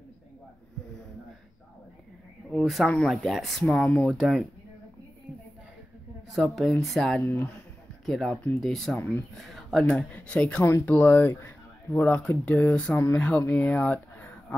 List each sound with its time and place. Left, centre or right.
2.5 s speech: centre
3.6 s speech: centre
4.1 s speech: centre
6.3 s speech: centre
7.2 s speech: left
8.0 s speech: centre
8.9 s speech: left
9.3 s speech: centre
9.8 s speech: centre
10.9 s speech: left